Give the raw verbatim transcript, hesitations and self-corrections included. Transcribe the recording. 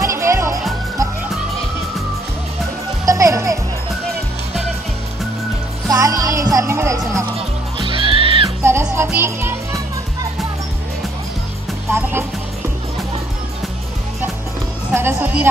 నీ పేరు? మొత్తం పేరు? ఖాళీ సర్నేమే తెలుసు నాకు. సరస్వతి. తాత పేరు స- సరస్వతి.